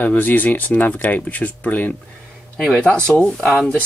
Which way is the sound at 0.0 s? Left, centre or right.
Left.